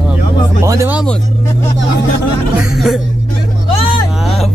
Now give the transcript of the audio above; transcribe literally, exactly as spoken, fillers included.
¿A dónde vamos? Ah.